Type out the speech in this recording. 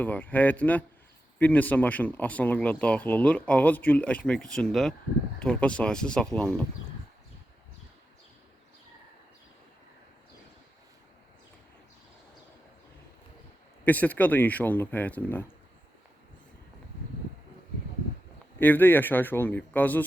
Var. Həyətinə bir neçə maşın asanlıqla daxil olur. Ağac gül əkmək üçün də torpaq sahəsi saxlanılıb. Besetka da inşa olunub həyətində. Evdə yaşayış olmayıb. Qazı.